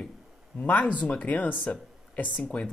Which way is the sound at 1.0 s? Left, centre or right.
Left.